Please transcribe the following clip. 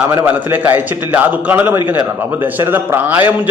വനത്തിലേക്ക് അയച്ചിട്ടില്ല, ആ ദുഃഖാണല്ലോ മരിക്കാൻ കാരണം. അപ്പൊ ദശരഥ പ്രായം.